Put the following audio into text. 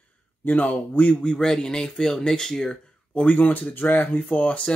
You know, we ready and they fail next year, or we go into the draft and we fall